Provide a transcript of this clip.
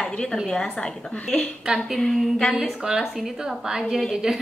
Jadi terbiasa gitu. Kantin di sekolah sini tuh apa aja jajanan?